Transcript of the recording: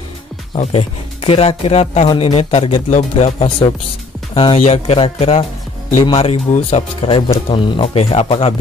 Oke, kira-kira tahun ini target lo berapa subs? Ya kira-kira 5000 subscriber teman. Oke, apakah